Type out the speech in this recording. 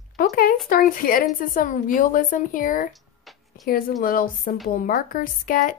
Okay, starting to get into some realism here. Here's a little simple marker sketch.